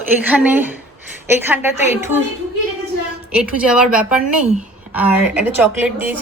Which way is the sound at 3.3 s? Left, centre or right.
Centre.